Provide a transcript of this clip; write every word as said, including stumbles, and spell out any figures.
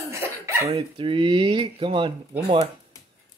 twenty-three. Come on, one more.